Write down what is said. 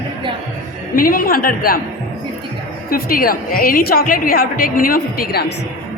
Minimum 100 gram. 50 gram. 50 gram. Any chocolate we have to take minimum 50 grams.